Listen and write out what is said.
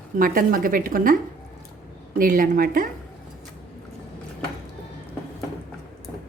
Mutton మగ్గపెట్టుకున్న నీళ్ళు అనమాట.